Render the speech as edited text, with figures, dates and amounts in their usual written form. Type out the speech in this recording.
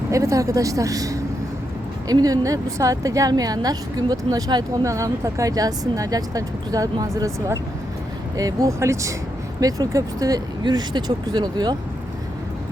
Evet arkadaşlar. Eminönü'ne bu saatte gelmeyenler, gün batımına şahit olmayanlar mutlaka gelsinler. Gerçekten çok güzel bir manzarası var. Bu Haliç metro köprüsü yürüyüşü de çok güzel oluyor.